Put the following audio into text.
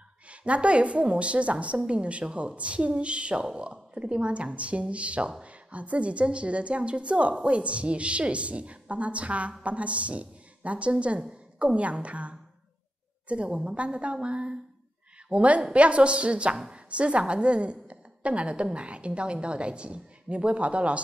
那对于父母师长生病的时候，亲手哦，这个地方讲亲手啊，自己真实的这样去做，为其拭洗，帮他擦，帮他洗，那真正供养他，这个我们办得到吗？我们不要说师长，师长反正转来就转来，因兜因兜的代志，你不会跑到老师。